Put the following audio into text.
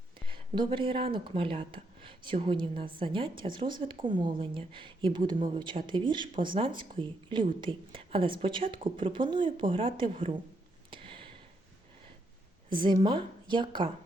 Добрий ранок, малята! Сьогодні в нас заняття з розвитку мовлення і будемо вивчати вірш Познанської «Лютий». Але спочатку пропоную пограти в гру. Зима яка?